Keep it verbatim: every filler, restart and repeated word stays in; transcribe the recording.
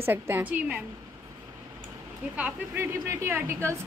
सकते हैं। जी मैम, ये काफ़ी pretty pretty articles.